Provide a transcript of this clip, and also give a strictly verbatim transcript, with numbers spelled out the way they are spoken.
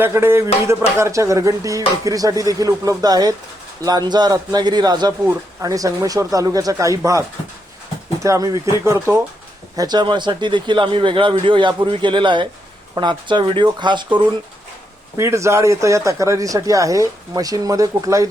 आपल्याकडे विविध प्रकारच्या घरघंटी विक्रीसाठी देखील उपलब्ध आहेत. लांजा, रत्नागिरी, राजापूर आणि संगमेश्वर तालुक्याचा काही भाग इथे आम्ही विक्री करतो. ह्याच्यासाठी देखील आम्ही वेगळा व्हिडिओ यापूर्वी केलेला आहे, पण आजचा व्हिडिओ खास करून पीठ जाड येतं या तक्रारीसाठी आहे. मशीनमध्ये कुठलाही.